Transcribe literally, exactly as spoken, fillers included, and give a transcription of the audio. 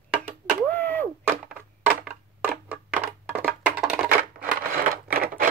Wow.